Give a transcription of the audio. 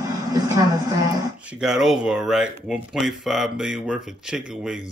It's kind of sad. She got over, all right. 1.5 million worth of chicken wings.